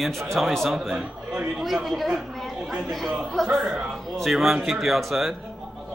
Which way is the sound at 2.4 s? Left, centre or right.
Centre.